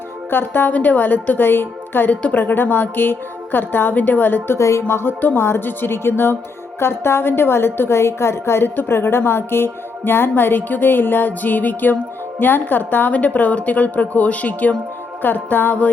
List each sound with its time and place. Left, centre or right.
0.3 s a woman's voice: left
4.5 s speech: left
4.8 s a woman's voice: left